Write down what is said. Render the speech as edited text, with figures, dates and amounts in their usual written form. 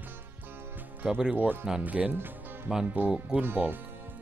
Gaburi wort nan gen, man bu gunbolk.